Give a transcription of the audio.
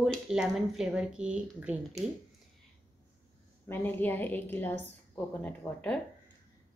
Lemon flavour की green tea. मैंने लिया है एक गिलास कोकोनट वाटर।